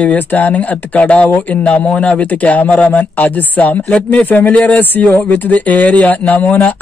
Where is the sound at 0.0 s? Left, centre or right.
Left.